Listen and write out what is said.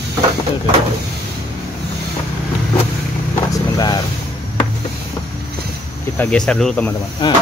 Sebentar, kita geser dulu teman-teman.